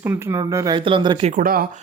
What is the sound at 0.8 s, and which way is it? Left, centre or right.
Speech, right.